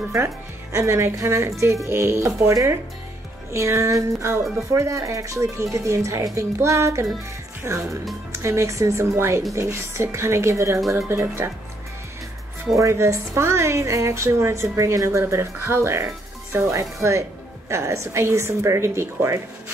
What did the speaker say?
The front, and then I kind of did a border, and oh, before that I actually painted the entire thing black, and I mixed in some white and things just to kind of give it a little bit of depth. For the spine, I actually wanted to bring in a little bit of color, so I used some burgundy cord.